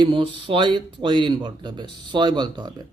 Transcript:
মুসাইতিরিন বলতে হবে, সয় বলতে হবে।